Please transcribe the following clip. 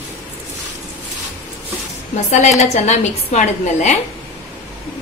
ಮಸಾಲೆ ಎಲ್ಲ ಚೆನ್ನಾಗಿ ಮಿಕ್ಸ್ ಮಾಡಿದ್ಮೇಲೆ.